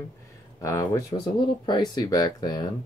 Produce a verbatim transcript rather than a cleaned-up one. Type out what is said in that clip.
uh, which was a little pricey back then.